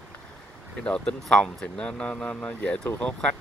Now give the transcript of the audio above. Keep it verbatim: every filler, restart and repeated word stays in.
Cái độ tính phòng thì nó nó nó, nó dễ thu hút khách.